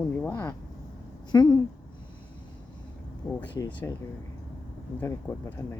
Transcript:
อยู่ว่า โอเคใช่เลย ผมท่านกดมาท่านไหน